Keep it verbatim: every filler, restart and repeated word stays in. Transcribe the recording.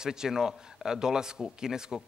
Posvećeno dolasku kineskog